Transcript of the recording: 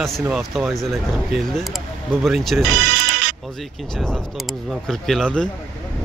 Yasinov avtovokzaliga kirib keldi. Bu birinchi reys. Hozir ikkinchi reys avtobusimiz ham kirib keladi.